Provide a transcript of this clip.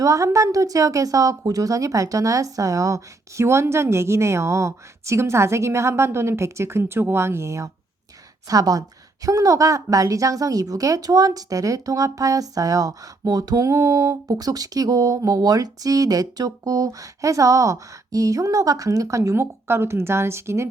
한반도 지역에서 고조선이 발전하였어요. 기원전 얘기네요. 지금 4세기면 한반도는 백제 근초고왕이에요. 4번. 흉노가 만리장성 이북의 초원지대를 통합하였어요. 뭐 동호 복속시키고 뭐 월지 내쫓고 해서 이 흉노가 강력한 유목국가로 등장하는 시기는